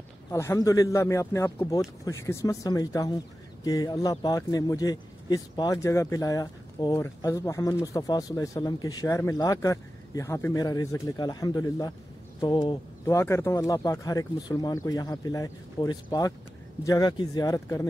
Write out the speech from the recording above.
अल्हम्दुलिल्लाह मैं अपने आप को बहुत खुशकिस्मत समझता हूँ कि अल्लाह पाक ने मुझे इस पाक जगह पे लाया और हज़रत मोहम्मद मुस्तफ़ा सल्लल्लाहु अलैहि वसल्लम के शहर में लाकर यहाँ पे मेरा रिज़्क़ लिखा अल्हम्दुलिल्लाह। तो दुआ करता हूँ अल्लाह पाक हर एक मुसलमान को यहाँ पे लाए और इस पाक जगह की ज़ियारत करने।